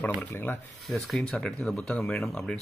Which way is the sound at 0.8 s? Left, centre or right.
Centre.